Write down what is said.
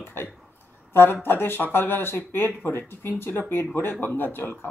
খাই। তাদের সকালবেলা সেই পেট ভরে টিফিন ছিল, পেট ভরে গঙ্গার জল খাওয়া।